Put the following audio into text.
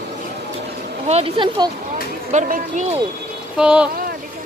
Oh, this one for barbecue. For.